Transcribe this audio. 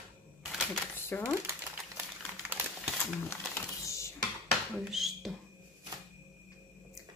Это все. Вот еще кое-что.